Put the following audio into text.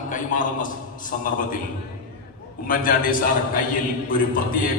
കൈമാറുന്ന സന്ദർഭത്തിൽ ഉമ്മൻചാണ്ടി സാർ കയ്യിൽ ഒരു പ്രത്യേക